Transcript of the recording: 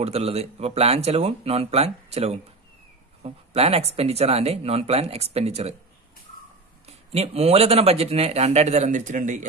കൊടുത്തുള്ളത്. അപ്പോൾ പ്ലാൻ ചെലവും non plan ചെലവും, plan expenditure and non plan expenditure. ഇനി മൂലധന ബജറ്റിനെ രണ്ടായിട്ട് തരംതിരിച്ചിട്ടുണ്ട്.